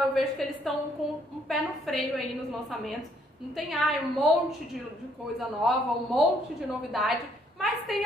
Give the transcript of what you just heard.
Eu vejo que eles estão com um pé no freio aí nos lançamentos. Não tem um monte de coisa nova, um monte de novidade, mas tem